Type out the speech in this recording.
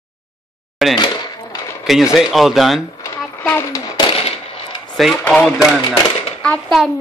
Can you say all done? All done. Say all done. All done.